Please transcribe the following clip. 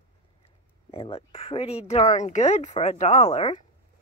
They look pretty darn good for $1.